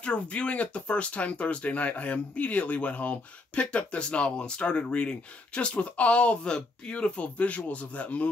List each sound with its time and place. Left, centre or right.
0.0 s speech: left